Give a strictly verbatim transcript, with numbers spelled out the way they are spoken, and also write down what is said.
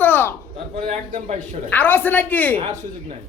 তারপরে একদম বাইশশো টাকা। আরো আছে নাকি? আর সুযোগ নাই।